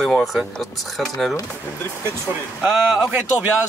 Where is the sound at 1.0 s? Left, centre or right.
Centre.